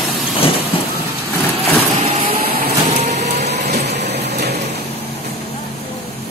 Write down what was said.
(no speech)